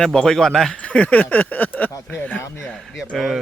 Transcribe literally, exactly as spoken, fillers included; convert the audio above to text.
บอกไว้ก่อนนะ ถ้าแช่น้ำเนี่ยเรียบร้อย